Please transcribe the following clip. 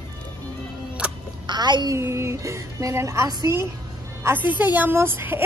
Ay, miren, así sellamos.